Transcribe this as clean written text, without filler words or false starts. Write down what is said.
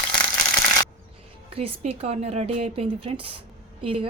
Crispy corn ready అయిపోయింది friends. ఇదిగా.